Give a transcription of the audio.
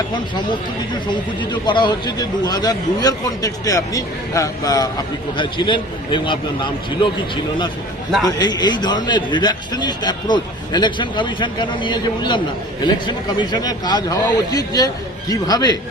এখন সমস্ত কিছু সংকুচিত করা হচ্ছে যে 2002-এর কনটেক্সটে আপনি কোথায় ছিলেন এবং আপনার নাম ছিল কি ছিল না। তো এই ধরনের রিডাকশনিস্ট approach election commission কেন নিয়েছে বুঝলাম না। ইলেকশন কমিশনের কাজ হওয়া উচিত যে কিভাবে